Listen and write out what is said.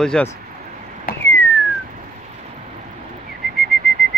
Alacağız.